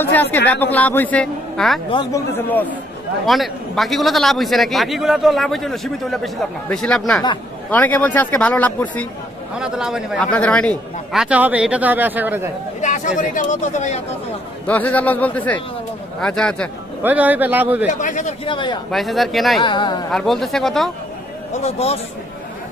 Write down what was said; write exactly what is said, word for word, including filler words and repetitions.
বলছে আজকে ব্যাপক লাভ হয়েছে। হ্যাঁ, লস বলতেছে, লস। অনেক। বাকিগুলো তো লাভ হয়েছে নাকি? বাকিগুলো তো লাভ হয়েছে না, সীমিত হলে বেশি লাভ না। বেশি লাভ না। অনেকে বলছে আজকে ভালো লাভ করছি। আমরা তো লাভ হয়নি ভাই। আপনাদের হয়নি? আচ্ছা হবে, এটা তো হবে আশা করা যায়। এটা আশা করি, এটা লস আছে ভাইয়া, দশ হাজার লস বলতেছে। আচ্ছা আচ্ছা, হইবে হইবে, লাভ হইবে। বাইশ হাজার কিনা ভাইয়া। বাইশ হাজার কেনাই। আর বলতেছে কত? বলো দশ।